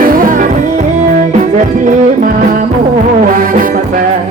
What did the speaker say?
ว่ามี เศรษฐีมาม่วงมาแซง